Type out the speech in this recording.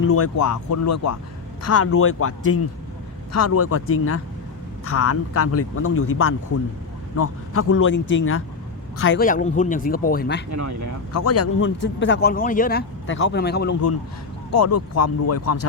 รวยกว่า คนรวยกว่า ถ้ารวยกว่าจริง ถ้ารวยกว่าจริงนะ ฐานการผลิตมันต้องอยู่ที่บ้านคุณเนาะถ้าคุณรวยจริง ๆ นะ ใครก็อยากลงทุนอย่างสิงคโปร์เห็นไหม แน่นอนอยู่แล้ว เขาก็อยากลงทุนซึ่งประชากรเขาก็เยอะนะ แต่เขาทำไมเขาไปลงทุน ก็ด้วยความรวยความฉ